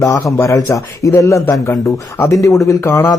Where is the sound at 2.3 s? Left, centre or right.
Left.